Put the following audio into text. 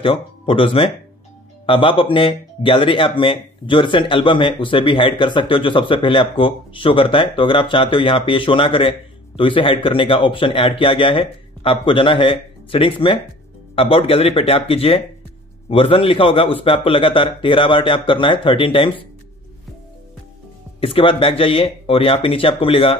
हो फोटोज में। अब आप अपने गैलरी ऐप में जो रिसेंट एल्बम है उसे भी हाइड कर सकते हो, जो सबसे पहले आपको शो करता है। तो अगर आप चाहते हो यहाँ पे ये शो ना करे तो इसे हाइड करने का ऑप्शन ऐड किया गया है। आपको जाना है सेटिंग्स में, अबाउट गैलरी पे टैप कीजिए, वर्जन लिखा होगा उस पर आपको लगातार 13 बार टैप करना है, 13 टाइम्स। इसके बाद बैक जाइए और यहाँ पे नीचे आपको मिलेगा।